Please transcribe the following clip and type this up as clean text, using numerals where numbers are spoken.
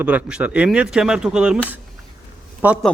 Bırakmışlar. Emniyet kemer tokalarımız patlamış.